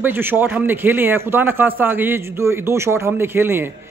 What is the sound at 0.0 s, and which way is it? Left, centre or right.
A man's voice, centre.